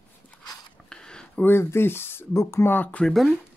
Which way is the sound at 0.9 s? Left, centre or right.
Centre.